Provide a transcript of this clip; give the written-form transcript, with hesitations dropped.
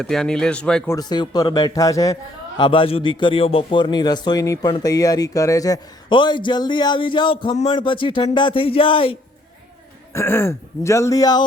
ત્યાં નિલેશભાઈ ખુરશી ઉપર બેઠા છે. આ બાજુ દીકરીઓ બપોરની રસોઈની પણ તૈયારી કરે છે. ઓય, જલ્દી આવી જાઓ, ખમણ પછી ઠંડા થઈ જાય, જલ્દી આવો.